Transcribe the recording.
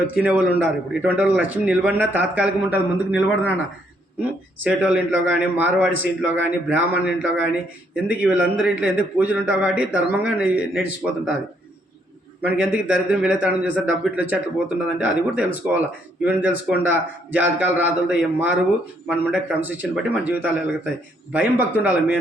తినేవాళ్ళు ఉండారు. ఇప్పుడు ఇటువంటి వాళ్ళు లక్ష్మి నిలబడినా తాత్కాలికం ఉంటుంది, ముందుకు నిలబడనాన్న. సేటోళ్ళ ఇంట్లో కానీ, మార్వాడిస్ ఇంట్లో కానీ, బ్రాహ్మణుల ఇంట్లో కానీ, ఎందుకు వీళ్ళందరి ఇంట్లో ఎందుకు పూజలు ఉంటావు కాబట్టి ధర్మంగా నడిచిపోతుంటుంది. మనకి ఎందుకు దరిద్రం వీలతనం చేస్తే డబ్బు ఇట్లా వచ్చి అట్లా పోతున్నదంటే అది కూడా తెలుసుకోవాలి. ఇవన్నీ తెలుసుకోకుండా జాతకాలు రాతలతో ఏం మారువు. మనం ఉండే క్రమశిక్షణ బట్టి మన జీవితాలు వెలుగుతాయి. భయం భక్తి ఉండాలి. మెయిన్.